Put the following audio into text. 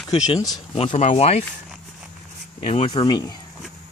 Cushions, one for my wife and one for me.